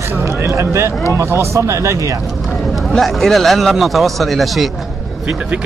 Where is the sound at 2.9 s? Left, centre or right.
Centre.